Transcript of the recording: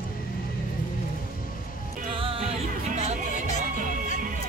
아, 이쁘겠다.